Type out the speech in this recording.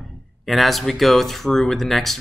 And as we go through with the next